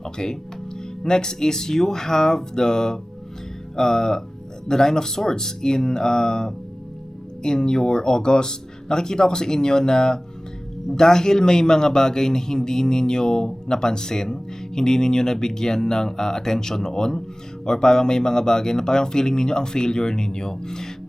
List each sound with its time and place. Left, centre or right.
0.0 s a man's voice: centre